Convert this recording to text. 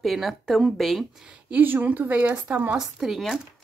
Pena também. E junto veio esta amostrinha.